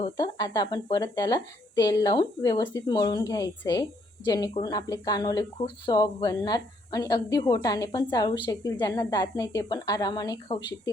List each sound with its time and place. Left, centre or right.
0.0 s speech: centre